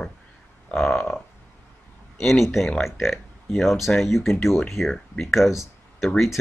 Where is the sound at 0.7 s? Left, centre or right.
Centre.